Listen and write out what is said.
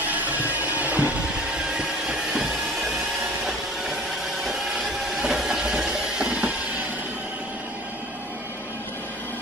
(no speech)